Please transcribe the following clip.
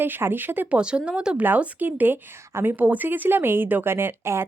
তাই শাড়ির সাথে পছন্দ মতো ব্লাউজ কিনতে আমি পৌঁছে গেছিলাম এই দোকানের।